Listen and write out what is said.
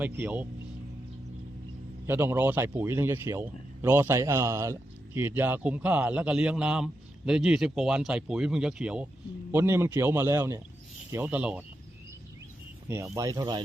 ไม่เขียว จะต้องรอใส่ปุ๋ยถึงจะเขียว รอใส่ ฉีดยาคุมค่าแล้วก็เลี้ยงน้ำแล้ว20 กว่าวันใส่ปุ๋ยเพิ่งจะเขียวคนนี้มันเขียวมาแล้วเนี่ย เขียวตลอด เนี่ยใบเท่าไหร่